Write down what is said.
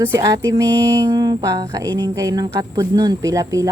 Si Ate Ming, pakakainin kayo ng cat food nun. Pila-pila.